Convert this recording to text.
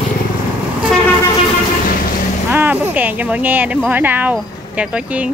À, bóp kèn cho mọi nghe để mọi hỏi đâu. Chào cô Chiên.